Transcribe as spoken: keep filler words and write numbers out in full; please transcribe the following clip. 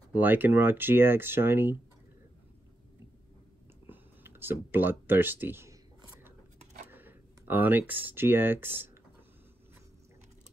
Lycanroc G X shiny. It's a bloodthirsty. Onix G X.